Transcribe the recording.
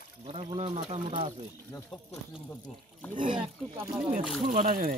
গোটা পোনার মাথা মোটা আছে।